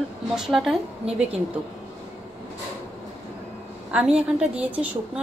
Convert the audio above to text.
মশলাটা নেবে কিন্তু। আমি এখানটা দিয়েছি শুকনো।